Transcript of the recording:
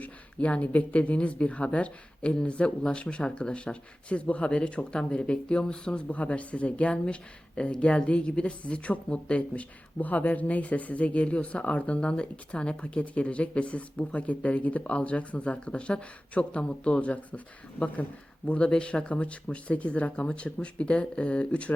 Yani beklediğiniz bir haber elinize ulaşmış arkadaşlar. Siz bu haberi çoktan beri bekliyormuşsunuz. Bu haber size gelmiş. Geldiği gibi de sizi çok mutlu etmiş. Bu haber neyse size geliyorsa ardından da iki tane paket gelecek ve siz bu paketleri gidip alacaksınız arkadaşlar. Çok da mutlu olacaksınız. Bakın burada 5 rakamı çıkmış, 8 rakamı çıkmış, bir de 3